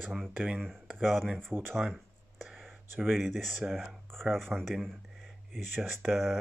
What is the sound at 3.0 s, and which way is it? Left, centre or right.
Speech, centre.